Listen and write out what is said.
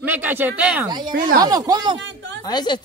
Me cachetean. ¿Cómo? ¿Cómo? A ese.